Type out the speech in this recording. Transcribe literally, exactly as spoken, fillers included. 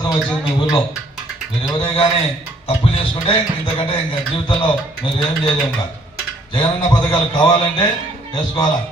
వచ్చింది మీ ఊర్లో. మీరు ఎవరే కానీ తప్పు చేసుకుంటే ఇంతకంటే ఇంకా జీవితంలో మీరు ఏం చేయలేము. కాదు, జగనన్న పథకాలు కావాలంటే వేసుకోవాలా.